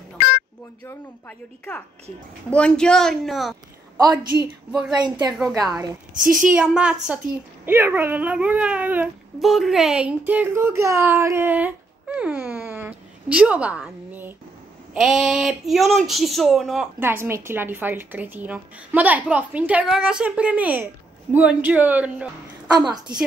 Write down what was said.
Buongiorno un paio di cacchi. Buongiorno. Oggi vorrei interrogare. Sì, ammazzati. Io vado a lavorare. Vorrei interrogare Giovanni. Io non ci sono. Dai, smettila di fare il cretino. Ma dai, prof, interroga sempre me. Buongiorno. Ah, ma ti sei